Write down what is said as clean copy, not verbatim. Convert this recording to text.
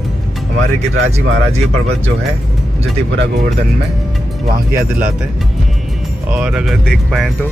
हमारे गिरिराज जी महाराज जी के पर्वत जो है जतीपुरा गोवर्धन में, वहाँ की याद दिलाते हैं। और अगर देख पाएँ तो।